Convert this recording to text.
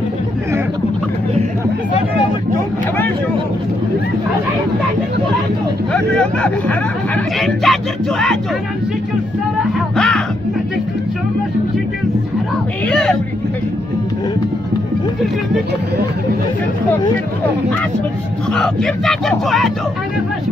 أنا ودهم حوايجهم. هادو يلاه حرام حرام. إمتى درتو هادو؟ أنا نجيك الصراحة. ما درت 3 شهور باش مشيت للصحراء. إيه. اصبر خوك، إمتى درتو هادو؟ أنا فاش.